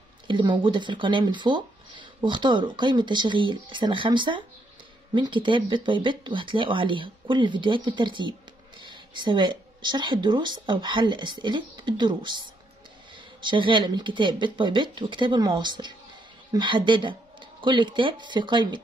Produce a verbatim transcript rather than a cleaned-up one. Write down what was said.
اللي موجودة في القناة من فوق، واختاروا قائمة تشغيل سنة خمسة من كتاب Bit by Bit، وهتلاقوا عليها كل الفيديوهات بالترتيب، سواء شرح الدروس أو حل أسئلة الدروس. شغالة من كتاب Bit by Bit وكتاب المعاصر، محددة كل كتاب في قائمة.